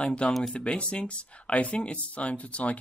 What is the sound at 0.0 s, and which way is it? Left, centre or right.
Speech, left.